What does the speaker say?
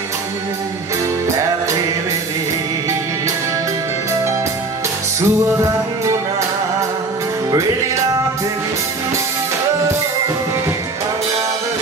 ඈතේ වෙලේ සුවඳක් වුණා වෙලිලා පෙමින්.